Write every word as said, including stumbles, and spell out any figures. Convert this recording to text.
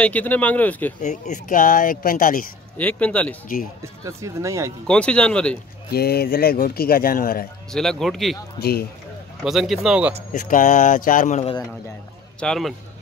कितने मांग रहे हो इसके? इसका एक पैंतालीस। एक पैंतालीस जी। इसकी तस्वीर नहीं आई थी। कौन सी जानवर है ये? जिला घोटकी का जानवर है। जिला घोटकी जी। वजन कितना होगा? इसका चार मन वजन हो जाएगा। चार मन।